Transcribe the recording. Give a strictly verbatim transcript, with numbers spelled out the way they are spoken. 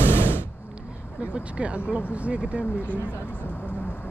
No počkej, a globus je kde, Miri?